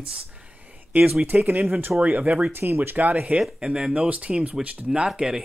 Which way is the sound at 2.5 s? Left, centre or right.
Right.